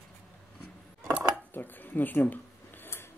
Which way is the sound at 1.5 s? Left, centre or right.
Left.